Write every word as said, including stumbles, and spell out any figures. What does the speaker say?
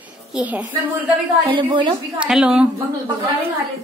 ये है। मैं मुर्गा भी खा लेती हूँ, बोलो। हेलो। बकरा भी खा लेती।